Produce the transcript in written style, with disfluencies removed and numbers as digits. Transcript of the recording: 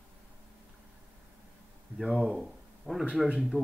Joo, onneksi löysin tuon.